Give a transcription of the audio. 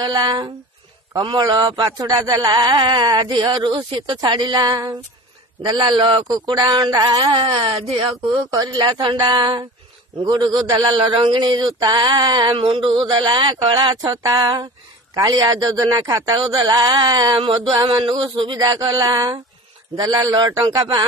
ଗଲା। କମଳ ପାଛୁଡ଼ା ଦେଲା, ଦିହରୁ ଶୀତ ଛାଡ଼ିଲା। ଦେଲା ଲୋ କୁକୁଡ଼ା ଅଣ୍ଡା, ଦିହକୁ କରିଲା ଥଣ୍ଡା। ଗୁଡ଼କୁ ଦେଲା ଲୋ ରଙ୍ଗିଣୀ ଜୁତା, ମୁଣ୍ଡକୁ ଦେଲା କଳା ଛତା। କାଳିଆ ଯୋଜନା ଖାତାକୁ ଦେଲା, ମଦୁଆ ମାନଙ୍କୁ ସୁବିଧା କଲା। ଦେଲା ଲୋ ଟଙ୍କା।